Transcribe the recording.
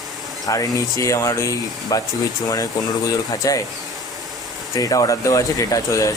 আর নিচে আমার ওই বাচ্চু বিচ্ছু মানে 15 গুজোর খাঁচায় ট্রেটা অর্ডার দেওয়া আছে, ট্রেটা চলে।